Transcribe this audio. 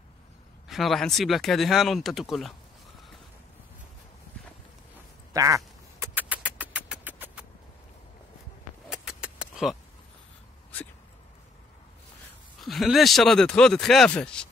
احنا راح نسيب لك هذه هان وانت تاكلها. تعال خذ. ليش شردت؟ خذ تخافش.